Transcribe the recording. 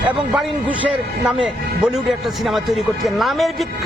এবং বারিন ঘোষের নামে বলিউডে একটা সিনেমা তৈরি করতে, নামের।